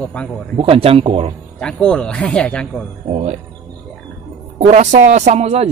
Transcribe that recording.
Pangkur. Bukan cangkul. Cangkul, ya cangkul. Oh. Ya. Kurasa sama saja.